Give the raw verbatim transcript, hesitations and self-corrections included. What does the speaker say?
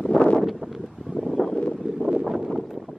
(no speech)